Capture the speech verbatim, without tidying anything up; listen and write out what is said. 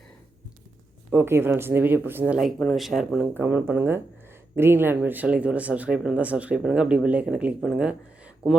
Okay friends, இந்த video பிடிச்சிருந்தா like பண்ணுங்கள், ஷேர் பண்ணுங்கள், கமெண்ட் பண்ணுங்கள். Green land channel இதோட சப்ஸ்கிரைப் பண்ணால் சப்ஸ்கிரைப் பண்ணுங்கள். அப்படி பெல் ஐக்கனை கிளிக் பண்ணுங்கள். குமார்.